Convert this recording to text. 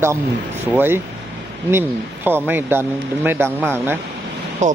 ดำสวย นิ่มท่อไม่ดันไม่ดังมากนะ ท่อ